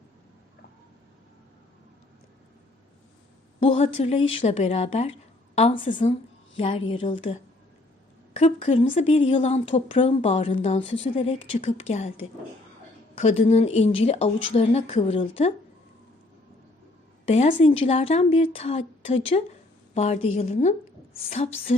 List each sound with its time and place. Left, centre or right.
3.6 s speech: left
13.1 s speech: left
17.2 s speech: left